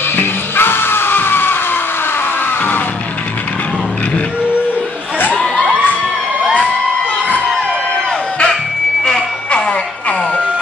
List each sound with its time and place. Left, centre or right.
0.1 s music: left
9.0 s music: centre